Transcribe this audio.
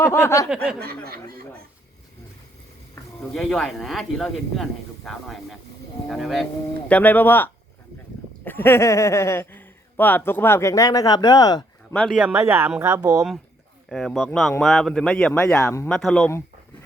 ลูกย่อยๆนะที่เราเห็นเพื่อนให้ลูกสาวหน่อยแม่จำได้ไหม จำได้ปะพ่อ พ่อสุขภาพแข็งแรงนะครับ เด้อมาเยี่ยมมายามครับผม เออบอกน้องมามันถึงมาเยี่ยมมายามมาถล่ม